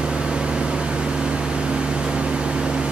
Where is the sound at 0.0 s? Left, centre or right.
Centre.